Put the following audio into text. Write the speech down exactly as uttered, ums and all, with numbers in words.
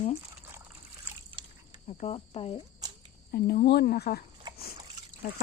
แล้วก็ไป อันนู้นนะคะ แล้วก็